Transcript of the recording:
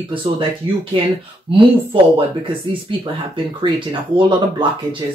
So that you can move forward, because these people have been creating a whole lot of blockages.